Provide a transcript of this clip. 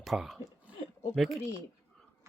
파. 오크리.